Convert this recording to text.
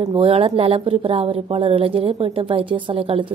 நோயாளர் நலம்புரி பராமரிப்பாளர் இளைஞரை மீண்டும் வைத்தியசாலைக்கு அழைத்து.